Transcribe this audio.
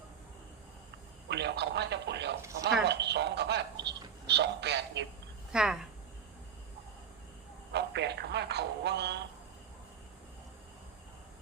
พุ่นแล้วเขามาจะพุ่นแล้วเขามาหมดสองกับมา28อีก ค่ะ 28เขามาเขาวัง